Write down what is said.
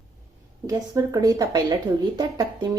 गॅसवर कढई तापायला ठेवली, त्यात टाकते मी.